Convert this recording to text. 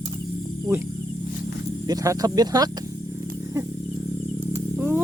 อุ้ย เบ็ดหักครับเบ็ดหัก